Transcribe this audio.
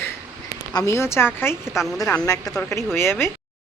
আমিও চা খাই, তার মধ্যে রান্না একটা তরকারি হয়ে যাবে।